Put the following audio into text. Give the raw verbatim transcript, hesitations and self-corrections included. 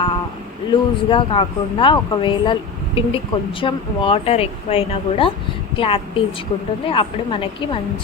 లూజ్గా కాకుండా ఒకవేళ పిండి కొంచెం వాటర్ ఎక్కువైనా కూడా క్లాత్ పీల్చుకుంటుంది. అప్పుడు మనకి మంచి.